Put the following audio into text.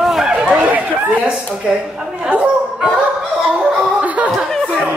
Yes, okay.